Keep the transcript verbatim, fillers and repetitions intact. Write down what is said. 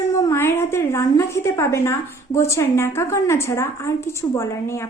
মায়ের হাতের রান্না খেতে পাবে না গোছার ন্যাকা কান্না ছাড়া আর কিছু বলার নেই।